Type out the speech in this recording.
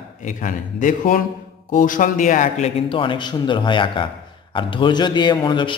এখানে দেখুন, কৌশল দিয়ে আঁকলে কিন্তু অনেক সুন্দর হয় আঁকা, আর ধৈর্য দিয়ে মনোযোগ।